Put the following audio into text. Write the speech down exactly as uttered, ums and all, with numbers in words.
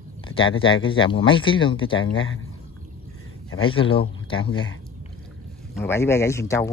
Tao chạy tao chạy cái chạy mười mấy ký luôn, tao chạy ra. Chạy bảy kilo chạy không ra. mười bảy ba gãy sừng trâu.